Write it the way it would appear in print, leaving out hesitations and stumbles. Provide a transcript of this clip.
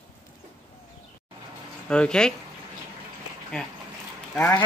Okay. Yeah.